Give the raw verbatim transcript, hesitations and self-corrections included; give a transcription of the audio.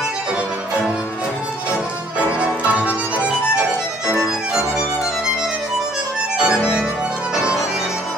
(no speech)